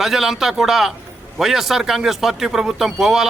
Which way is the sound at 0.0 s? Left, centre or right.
Centre.